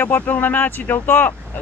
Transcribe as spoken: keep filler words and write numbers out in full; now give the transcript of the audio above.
Buvo pilnamečiai, dėl to.